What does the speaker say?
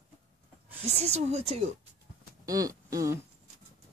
This is what to. Mm-mm.